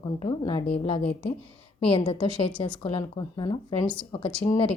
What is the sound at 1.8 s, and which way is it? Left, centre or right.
A woman's voice, left.